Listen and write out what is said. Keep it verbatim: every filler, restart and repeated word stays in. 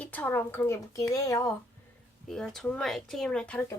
처럼 그런 게 묻긴 해요. 이거 정말 액체괴물이랑 다를 게.